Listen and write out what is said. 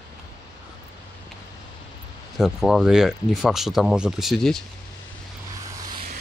Так, правда, я не факт, что там можно посидеть.